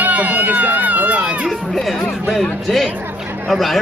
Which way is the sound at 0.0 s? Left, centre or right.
Right.